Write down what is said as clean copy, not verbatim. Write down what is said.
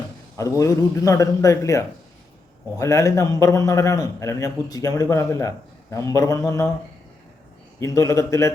അതുപോലെ ഒരു നടനും ഉണ്ടായിട്ടില്ല. മോഹൻലാൽ നമ്പർ 1 നടനാണ്. അല്ലാണ്ട് ഞാൻ പുച്ഛിക്കാൻ വേണ്ടി പറയുന്നില്ല. നമ്പർ 1 എന്ന് പറഞ്ഞാൽ ഇന്ദുലകത്തിലെ.